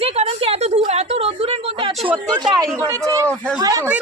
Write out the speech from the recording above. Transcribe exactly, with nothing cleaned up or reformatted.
কারণ কি এত ধু- এত রোদ্দুরের মধ্যে এত সুন্দর সত্যি তাই। করেছে। সত্যি।